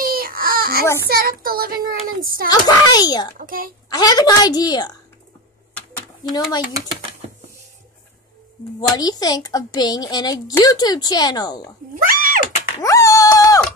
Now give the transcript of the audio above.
I set up the living room and stuff. Okay! Okay. I have an idea. You know my YouTube... What do you think of being in a YouTube channel?